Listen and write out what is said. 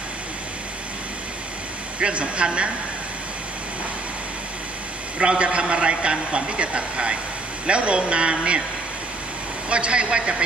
เรื่องสำคัญนะ เราจะทำอะไรกันก่อนที่จะตัดไผ่แล้วโรงงานเนี่ย ก็ใช่ว่าจะไป